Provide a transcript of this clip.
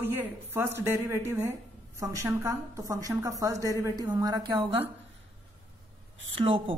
ये first derivative है function का, तो फंक्शन का फर्स्ट डेरिवेटिव हमारा क्या होगा, स्लोप।